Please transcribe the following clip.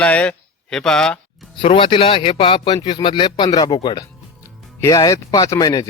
आहे. हे पहा, सुरुवातीला हे पहा, 25 मधले 15 बोकड हे आहेत 5 महिन्याचे.